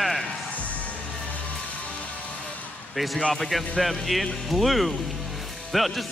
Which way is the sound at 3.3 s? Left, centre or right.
Centre.